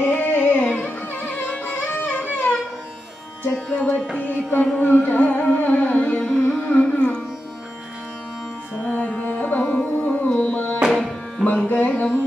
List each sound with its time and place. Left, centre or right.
0.0 s carnatic music: left
3.7 s music: centre
4.2 s music: left
8.8 s music: left
9.6 s music: centre
10.9 s tabla: centre
11.4 s music: centre
11.7 s music: left